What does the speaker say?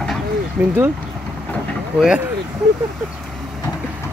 Mintu? Oya.